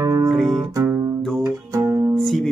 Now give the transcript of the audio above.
ري دو سي.